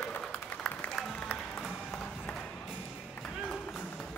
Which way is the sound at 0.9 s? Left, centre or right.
Centre.